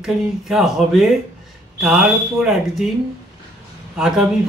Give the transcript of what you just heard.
নিরীক্ষা হবে তার উপর একদিন আগামী।